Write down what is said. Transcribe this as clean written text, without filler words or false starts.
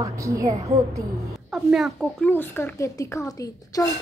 बाकी है होती। अब मैं आपको क्लोज करके दिखाती। चलते।